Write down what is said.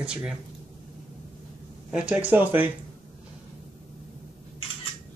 Instagram. Hashtag selfie.